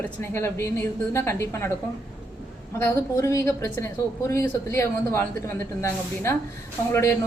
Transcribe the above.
பிரச்சனைகள் அப்படின்னு இருந்ததுன்னா கண்டிப்பாக நடக்கும். அதாவது பூர்வீக பிரச்சனை, ஸோ பூர்வீக சொத்துலேயே அவங்க வந்து வாழ்ந்துட்டு வந்துட்டு இருந்தாங்க அப்படின்னா அவங்களுடைய